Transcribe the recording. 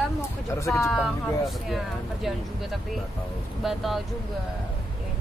Mau ke Jepang, Harusnya ke Jepang juga, harusnya kerjaan juga, tapi batal. Batal juga. Ya.